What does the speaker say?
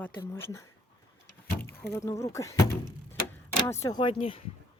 Можна. Холодно в руки. У нас сьогодні.